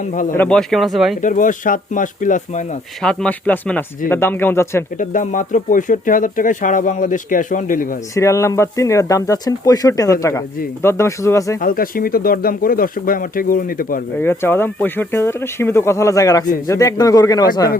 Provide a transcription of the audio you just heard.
ভালো। এটা বয়স কেমন আছে ভাই? এটার বয়স 7 মাস প্লাস মাইনাস। 7 মাস প্লাস মাইনাস। এটার দাম কেমন যাচ্ছেন? এটার দাম মাত্র 65,000 টাকায়, সারা Bangladesh cash on delivery. Serial number 3, এটার দাম চাচ্ছেন 65,000 টাকা। জি। দরদামের সুযোগ আছে? হালকা সীমিত দরদাম করে দর্শক ভাই আমার থেকে গরু নিতে পারবে। এটা চাওয়া দাম 65,000 টাকা, সীমিত কথা বলার জায়গা রাখছেন, যেহেতু একদমই গরু কেনা বেচা হয়। একদমই।